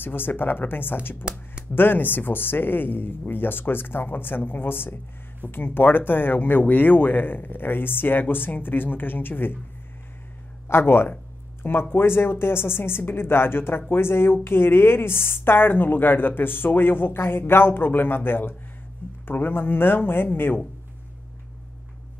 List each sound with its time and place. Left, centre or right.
0.0 s speech: left
1.2 s speech: centre
1.7 s speech: left
10.7 s speech: left